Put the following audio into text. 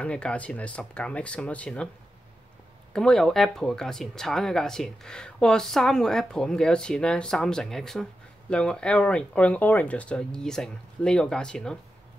嘅價錢係10減 x 咁多錢咯。咁我有 apple 嘅價錢，橙嘅價錢，我話三個 apple 咁幾多錢咧？3乘 x 咯，兩個 oranges 就2乘呢個價錢咯。